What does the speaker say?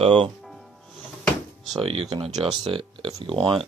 So you can adjust it if you want.